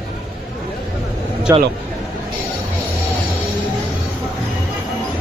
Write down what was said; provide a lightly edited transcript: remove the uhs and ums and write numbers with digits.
चलो।